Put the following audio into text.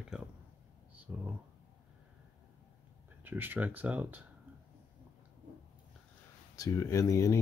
So pitcher strikes out to end the inning.